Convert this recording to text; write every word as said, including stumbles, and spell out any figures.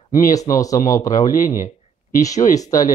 местного самоуправления еще и стали